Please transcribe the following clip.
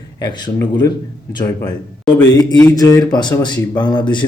1-0 গোলের জয় পায়। তবে এই জয়ের পাশাপাশি বাংলাদেশের